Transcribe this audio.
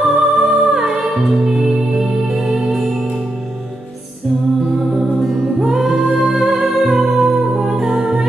Me somewhere over the